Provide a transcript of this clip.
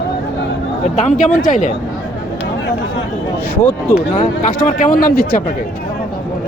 এর দাম কেমন চাইলে? 70 না? কাস্টমার কেমন দাম দিচ্ছে আপনাকে?